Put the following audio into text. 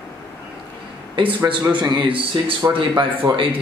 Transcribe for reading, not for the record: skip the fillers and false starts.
Its resolution is 640 by 480